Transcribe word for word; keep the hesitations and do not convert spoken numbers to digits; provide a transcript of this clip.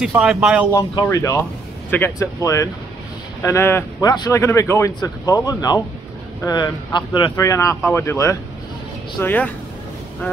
Five mile long corridor to get to the plane, and uh, we're actually going to be going to Poland now um, after a three and a half hour delay. So yeah.